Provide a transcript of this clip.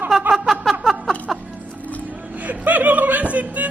Non l'ho mai sentito.